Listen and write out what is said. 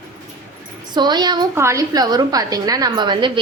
சோயாவும் காலிஃப்ளவரும் பார்த்தீங்கன்னா நம்ம வந்து